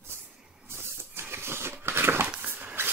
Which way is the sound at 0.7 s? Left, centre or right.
Right.